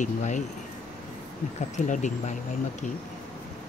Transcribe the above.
ดิ่งไว้ นะครับที่เราดิ่งใบไว้เมื่อกี้